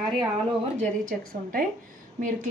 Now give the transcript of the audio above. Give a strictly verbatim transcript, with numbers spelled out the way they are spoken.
Sari all over zari checks ఉంటాయి. మీరు.